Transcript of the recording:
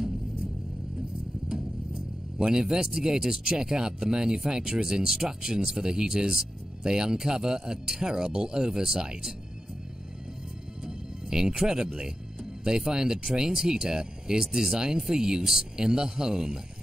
When investigators check out the manufacturer's instructions for the heaters, they uncover a terrible oversight. Incredibly, they find the train's heater is designed for use in the home.